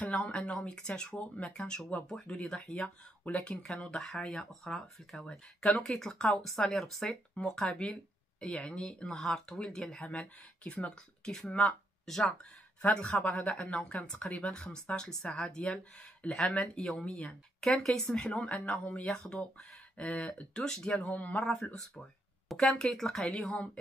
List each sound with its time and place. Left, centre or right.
0.0 s speech: centre
10.0 s speech: centre
10.9 s speech: centre
12.9 s speech: left
17.6 s speech: centre
21.0 s speech: left
21.4 s speech: centre